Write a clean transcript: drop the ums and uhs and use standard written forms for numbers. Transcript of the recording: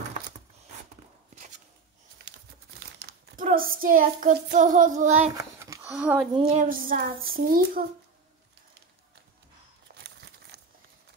Prostě jako tohodle hodně vzácnýho.